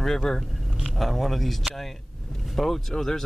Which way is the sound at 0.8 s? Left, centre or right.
Centre.